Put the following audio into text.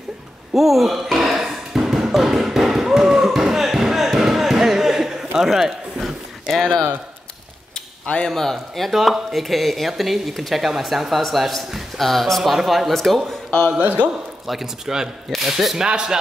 Ooh. Oh. Hey. All right. And I am Antdog, aka Anthony. You can check out my SoundCloud slash Spotify. Let's go. Let's go. Like and subscribe. Yeah, that's it. Smash that.